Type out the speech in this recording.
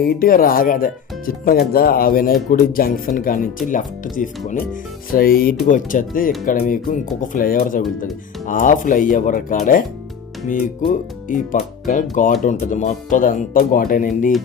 స్ట్రైట్గా రాగాదే చెప్పాను కదా, ఆ వినాయకుడి జంక్షన్ కానించి లెఫ్ట్ తీసుకొని స్ట్రైట్గా వచ్చేస్తే ఇక్కడ మీకు ఇంకొక ఫ్లైఓవర్ తగులుతుంది. ఆ ఫ్లైఓవర్ కాడే మీకు ఈ పక్క ఘాట్ ఉంటుంది. మొత్తం అంతా ఘాటేనండి.